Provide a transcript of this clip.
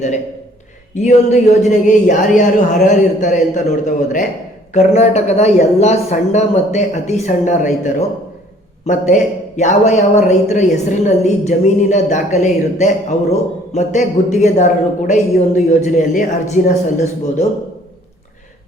ಈ ಒಂದು ಯೋಜನೆಗೆ ಯಾರ್ಯಾರು ಅರ್ಹರಿರ್ತಾರೆ ಅಂತ ನೋಡ್ತಾ ಹೋದರೆ, ಕರ್ನಾಟಕದ ಎಲ್ಲ ಸಣ್ಣ ಮತ್ತು ಅತಿ ಸಣ್ಣ ರೈತರು, ಮತ್ತು ಯಾವ ಯಾವ ರೈತರ ಹೆಸರಿನಲ್ಲಿ ಜಮೀನಿನ ದಾಖಲೆ ಇರುತ್ತೆ ಅವರು, ಮತ್ತು ಗುತ್ತಿಗೆದಾರರು ಕೂಡ ಈ ಒಂದು ಯೋಜನೆಯಲ್ಲಿ ಅರ್ಜಿನ ಸಲ್ಲಿಸ್ಬೋದು.